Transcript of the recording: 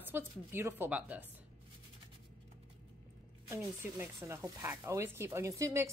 That's what's beautiful about this. Onion soup mix in a whole pack. Always keep onion soup mix.